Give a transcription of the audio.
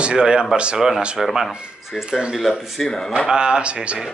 Sido allá en Barcelona, su hermano. Sí, está en Vilapicina, ¿no? Ah, sí, sí.